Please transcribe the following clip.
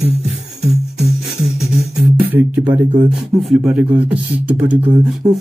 Shake your body, girl, move your body, girl, shake your body, girl, move.